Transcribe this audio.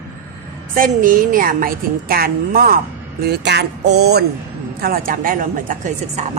เส้นนี้เนี่ยหมายถึงการมอบหรือการโอน ถ้าเราจำได้เราเหมือนจะเคยศึกษามา